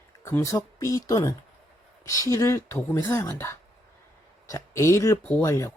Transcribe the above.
금속 B 또는 C를 도금해서 사용한다. 자, A를 보호하려고.